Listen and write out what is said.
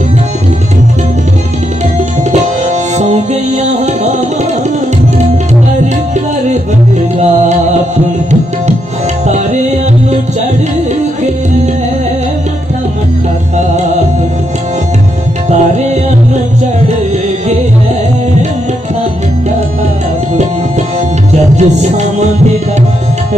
सौं गेइयां हवावां कर कर बदलाप, तारेआं नूं चढ़ गया मट्ठा मट्ठा ताप, तारेआं नूं चढ़ गया मट्ठा मट्ठा ताप। जद सावां दा।